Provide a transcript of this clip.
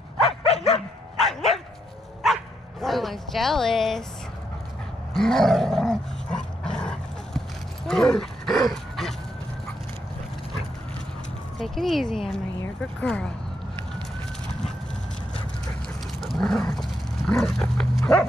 Someone's jealous. Take it easy, Emma. You're a good girl.